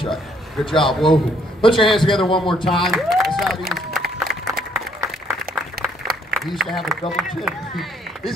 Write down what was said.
Good job. Whoa. Put your hands together one more time. That's not easy. He used to have a double chin. He's